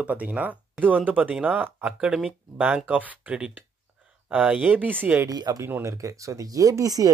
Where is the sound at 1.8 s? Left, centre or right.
Centre.